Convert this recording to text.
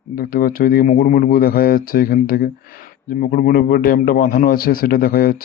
দেখতে পাচ্ছ ওইদিকে মুকুটমণিপুর দেখা যাচ্ছে এখান থেকে। যে মুকুটমণিপুর ড্যামটা বাঁধানো আছে সেটা দেখা যাচ্ছে।